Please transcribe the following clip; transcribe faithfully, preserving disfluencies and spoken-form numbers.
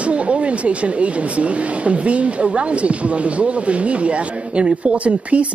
Orientation Agency convened a roundtable on the role of the media in reporting peace.